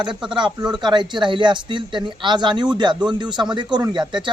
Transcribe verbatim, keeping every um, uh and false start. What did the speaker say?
कागदपत्र अपलोड करायची राहिली असतील, त्यांनी आज आणि उद्या दोन दिवसामध्ये करून घ्या. त्याच्या.